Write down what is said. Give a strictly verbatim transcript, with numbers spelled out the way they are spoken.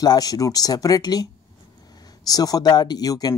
Flash root separately. So for that you can